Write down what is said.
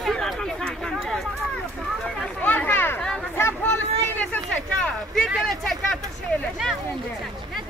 Orhan, sən polis eləsə çək ha. Bir dənə çək artıq şey elə. Nə oldu çək? Nə?